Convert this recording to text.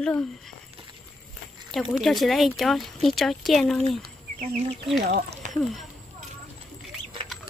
Luôn. Cho cũng cho chị lấy cho đi cho chia nó nè. Cái nó cứ.